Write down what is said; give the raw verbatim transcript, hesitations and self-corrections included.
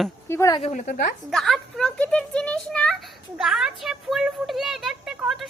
কি করে আগে হলো তোর গাছ? গাছ প্রকৃতির জিনিস না? গাছে ফুল ফুটলে দেখতে কত।